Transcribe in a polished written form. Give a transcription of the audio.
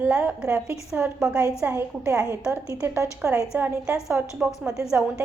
Graphics search बघायचं आहे कुठे आहे, तर तिथे टच करायचं आणि त्या सर्च बॉक्समध्ये जाऊन त्या.